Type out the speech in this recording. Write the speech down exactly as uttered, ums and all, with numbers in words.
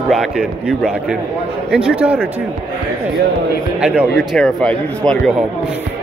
Rockin', you rockin'. And your daughter too. I know, you're terrified. You just want to go home.